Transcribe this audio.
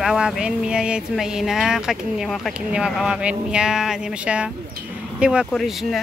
44 100 يا تمينا قاكني وقاكني 44 100 هذه مشى. ايوا كوريجن.